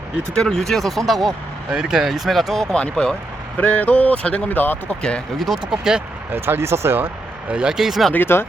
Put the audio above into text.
이 두께를 유지해서 쏜다고 이렇게 이스메가 조금 안 이뻐요. 그래도 잘 된 겁니다. 두껍게, 여기도 두껍게 잘 있었어요. 얇게 있으면 안 되겠죠?